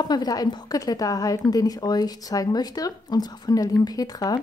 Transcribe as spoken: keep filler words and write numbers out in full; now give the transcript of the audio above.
Habe mal wieder einen Pocket Letter erhalten, den ich euch zeigen möchte, und zwar von der lieben Petra.